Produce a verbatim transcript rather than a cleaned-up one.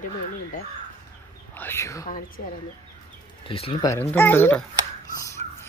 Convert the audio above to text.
മേലുണ്ട്. അയ്യോ. കാണിച്ചു തരാം ഞാൻ. ജസ്ലിന് പരന്തുണ്ട് കേട്ടോ.